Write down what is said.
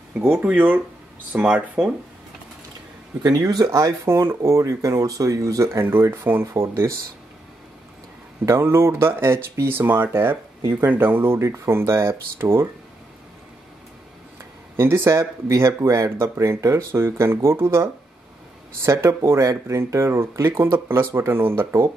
Go to your smartphone. You can use iPhone or you can also use an Android phone for this. Download the HP Smart app. You can download it from the App Store. In this app, we have to add the printer. So you can go to the setup or add printer or click on the plus button on the top.